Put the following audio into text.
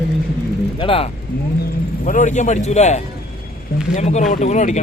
എന്താടാ ഇവിടെ ഓടിക്കാൻ പഠിച്ചുല്ലേ? നമുക്ക് റോട്ടിൽ കൂടെ ഓടിക്കണം.